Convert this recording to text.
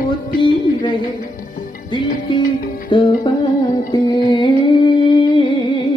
होती रहे दिल की तो बातें।